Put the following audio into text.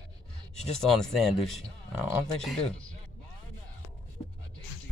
She just don't understand, do she? I don't think she do.